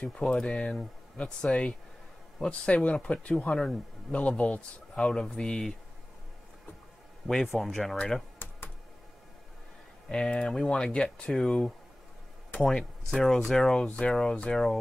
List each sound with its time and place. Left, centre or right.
0.0 s speech: centre
3.5 s speech: centre
4.1 s speech: centre
7.5 s speech: centre
10.0 s speech: centre
13.8 s speech: left